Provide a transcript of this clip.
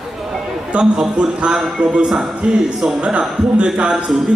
ต้องขอบคุณทางกรมปศุสัตว์ที่ส่งระดับผู้อำนวยการศูนย์